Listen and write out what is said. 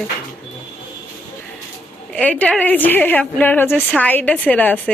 এইটার এই যে আপনার হচ্ছে সাইডে সেরা আছে।